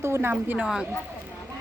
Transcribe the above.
ตู้นำพี่น้อง